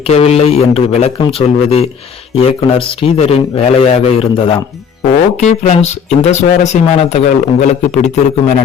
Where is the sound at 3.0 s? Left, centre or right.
Left.